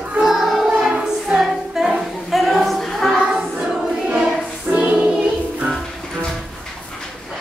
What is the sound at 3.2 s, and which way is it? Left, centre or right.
Music, centre.